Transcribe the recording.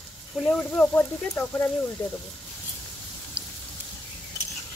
ফুলে উঠবে ওপর দিকে, তখন আমি উল্টে দেবো।